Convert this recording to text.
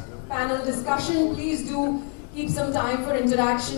Panel discussion. Please do keep some time for interaction.